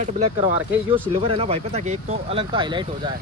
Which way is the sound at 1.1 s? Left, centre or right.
Centre.